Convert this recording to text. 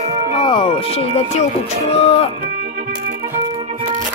哦，是一个救护车。